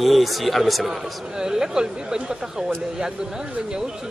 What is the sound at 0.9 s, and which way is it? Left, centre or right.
Speech, centre.